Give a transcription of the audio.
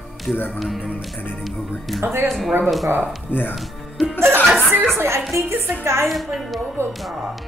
Do that when I'm doing the editing over here. I think it's RoboCop. Yeah. Seriously, I think it's the guy that played RoboCop.